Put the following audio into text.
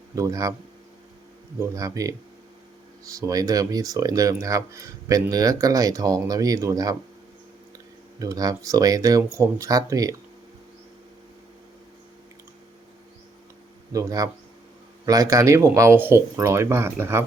ดูนะครับ ดูนะครับพี่ สวยเดิมพี่สวยเดิมนะครับ เป็นเนื้อกระไหลทองนะพี่ดูนะครับ ดูนะครับ สวยเดิมคมชัดพี่ ดูนะครับ รายการนี้ผมเอา600 บาทนะครับ